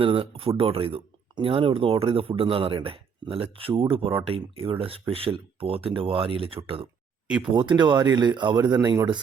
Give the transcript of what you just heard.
Food order ചെയ്തു. ഞാൻ ഇവിടുന്ന് ഓർഡർ ചെയ്ത ഫുഡ് എന്താണെന്ന് അറിയണ്ടേ? നല്ല ചൂട് പൊറോട്ടയും ഇവരുടെ സ്പെഷ്യൽ പോത്തിന്റെ വാരിയിൽ ചുട്ടതും. ഈ പോത്തിന്റെ വാരിയിൽ അവർ തന്നെ ഇങ്ങോട്ട്.